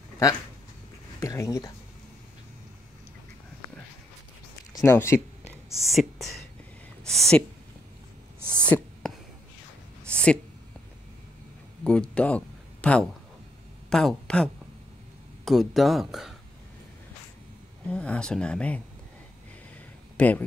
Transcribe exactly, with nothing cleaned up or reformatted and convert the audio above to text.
Ha? Pirahin kita. Snow, sit. Sit. Sit. Sit. Sit. Good dog. Pow. Pow, pow. Good dog. Aso namin. Very